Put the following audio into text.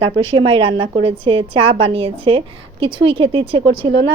তারপর সেমাই রান্না করেছে, চা বানিয়েছে, কিছুই খেতে ইচ্ছে করছিল না।